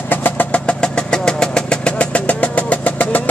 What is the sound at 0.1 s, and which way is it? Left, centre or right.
Vehicle, left.